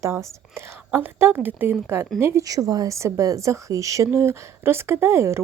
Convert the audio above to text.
Таз. Але так дитинка не відчуває себе захищеною, розкидає.